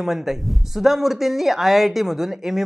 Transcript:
श्रीमंतही. सुधा मूर्तींनी IIT मधून ME.